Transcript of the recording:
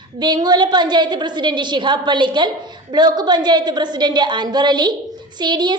Vengola panchayat president Shihab Pallikkal, block panchayat president Anwar Ali, CDS.